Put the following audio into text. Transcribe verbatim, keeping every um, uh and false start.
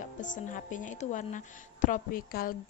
Pesen H P-nya itu warna tropical.